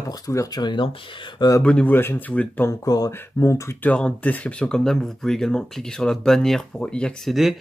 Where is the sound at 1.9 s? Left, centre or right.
Left.